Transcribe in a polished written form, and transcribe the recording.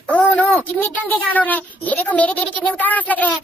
Oh no, कितने गंदे जानवर हैं। ये देखो मेरे बेबी कितने उदास लग रहे हैं।